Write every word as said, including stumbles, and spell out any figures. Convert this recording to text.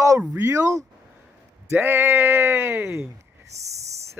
All real? Dang.